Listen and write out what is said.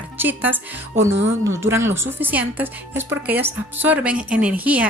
Marchitas o no nos duran lo suficientes, es porque ellas absorben energía.